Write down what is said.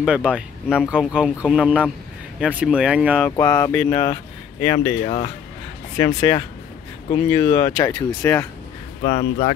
77 500 055. Em xin mời anh qua bên em để xem xe cũng như chạy thử xe và giá.